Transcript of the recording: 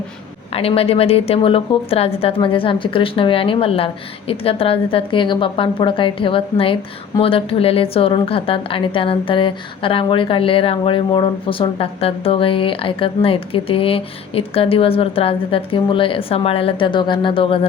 आणि मध्ये मध्ये ते मुलं खूप त्रास देतात, म्हणजेच आमची कृष्णवी आणि मल्हार इतका त्रास देतात की बाप्पांपुढं काही ठेवत नाहीत. मोदक ठेवलेले चोरून खातात आणि त्यानंतर रांगोळी काढलेले रांगोळी मोडून पुसून टाकतात. दोघंही ऐकत नाहीत. कितीही इतका दिवसभर त्रास देतात की मुलं सांभाळायला त्या दोघांना दोघंजण.